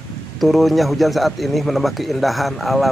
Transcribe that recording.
Turunnya hujan saat ini menambah keindahan alam.